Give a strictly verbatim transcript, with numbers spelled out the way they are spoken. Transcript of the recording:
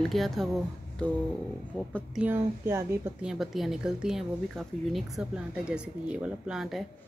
गया था वो, तो वो पत्तियों के आगे पत्तियां पत्तियां निकलती हैं। वो भी काफ़ी यूनिक सा प्लांट है, जैसे कि ये वाला प्लांट है।